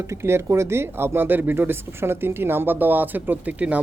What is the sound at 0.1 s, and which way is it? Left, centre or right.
Speech, right.